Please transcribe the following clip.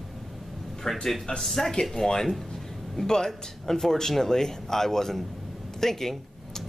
Printed a second one, but unfortunately I wasn't thinking.